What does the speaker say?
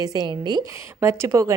చేసేయండి, మర్చిపోకండి.